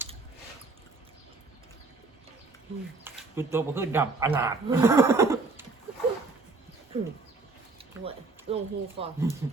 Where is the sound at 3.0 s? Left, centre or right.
Centre.